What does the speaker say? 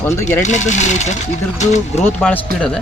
ಒಂದು ಎರಡನೇದು ಹೆಂಗೈತೆ ಸರ್, ಇದ್ರದ್ದು ಗ್ರೋತ್ ಭಾಳ ಸ್ಪೀಡ್ ಅದ.